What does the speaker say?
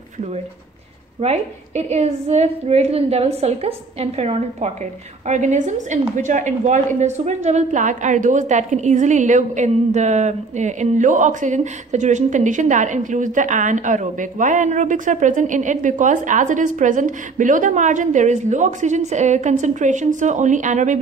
Fluid, right? It is related to the gingival sulcus and periodontal pocket. Organisms in which are involved in the supragingival plaque are those that can easily live in low oxygen saturation condition, that includes the anaerobic. Why anaerobics are present in it? Because as it is present below the margin, there is low oxygen concentration, so only anaerobic